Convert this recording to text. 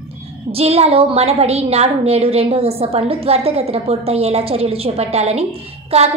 జిల్లాలో మనబడి నాడు నేడు రెండో దశ పనులు త్వరితగతిన పూర్తయ్యేలా చర్యలు చేపట్టాలని.